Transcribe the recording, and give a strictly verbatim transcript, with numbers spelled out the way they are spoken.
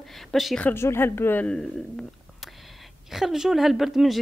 باش يخرجوا لها الب... يخرجوا لها البرد من.